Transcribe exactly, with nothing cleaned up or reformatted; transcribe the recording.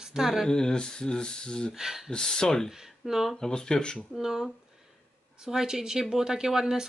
Stare. Z, z, z soli. No. Albo z pieprzu. No. Słuchajcie, dzisiaj było takie ładne.